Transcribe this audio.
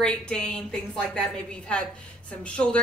Great Dane, things like that. Maybe you've had some shoulder